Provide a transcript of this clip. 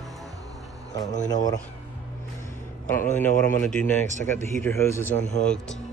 I don't really know what I'm gonna do next. I got the heater hoses unhooked.